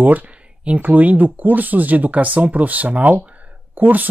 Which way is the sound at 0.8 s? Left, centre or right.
Right.